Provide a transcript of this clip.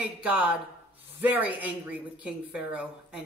Made God very angry with King Pharaoh and